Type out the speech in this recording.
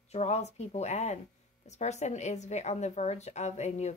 draws people in. This person is on the verge of a new